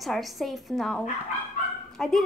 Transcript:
Are safe now. I didn't.